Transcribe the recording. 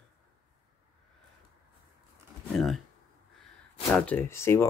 You know, that'll do. See what